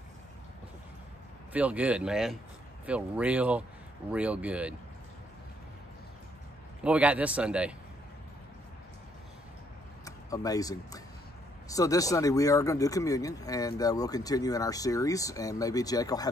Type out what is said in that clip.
Feel good, man. Feel real, real good. What we got this Sunday? Amazing. So this Sunday we are going to do communion, and we'll continue in our series, and maybe Jake will have